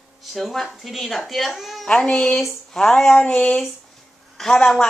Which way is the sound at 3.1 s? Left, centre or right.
Centre.